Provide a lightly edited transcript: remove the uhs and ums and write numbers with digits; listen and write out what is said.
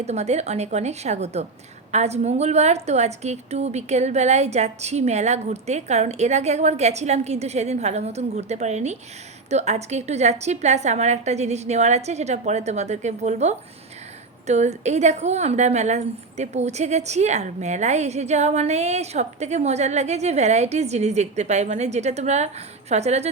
তোমাদের অনেক অনেক স্বাগত। আজ মঙ্গলবার, তো আজকে একটু বিকেলবেলায় যাচ্ছি মেলা ঘুরতে, কারণ এর আগে একবার গেছিলাম কিন্তু সেদিন ভালো মতন ঘুরতে পারিনি। তো আজকে একটু যাচ্ছি, প্লাস আমার একটা জিনিস নেওয়ার আছে, সেটা পরে তোমাদেরকে বলবো। তো এই দেখো আমরা মেলাতে পৌঁছে গেছি। আর মেলায় এসে যাওয়া মানে সব থেকে মজার লাগে যে ভ্যারাইটিস জিনিস দেখতে পাই, মানে যেটা তোমরা সচরাচর।